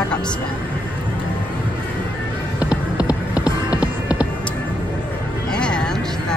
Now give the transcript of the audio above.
Back up spin. And that